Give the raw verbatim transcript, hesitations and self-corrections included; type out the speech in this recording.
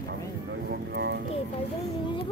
Eh, Faizal.